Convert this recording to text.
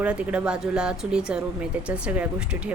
तिकडं बाजूला चुलीचा रूम आहे, त्याच्यात सगळ्या गोष्टी.